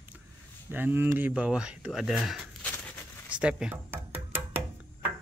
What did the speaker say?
Dan di bawah itu ada step ya.